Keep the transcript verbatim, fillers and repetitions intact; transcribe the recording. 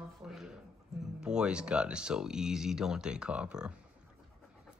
For you. Boys got it so easy, don't they, Copper?